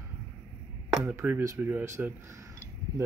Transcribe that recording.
In the previous video I said that